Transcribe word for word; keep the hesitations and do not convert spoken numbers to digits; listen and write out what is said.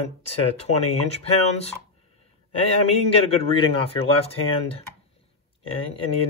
To twenty inch pounds. I mean, you can get a good reading off your left hand, and, and you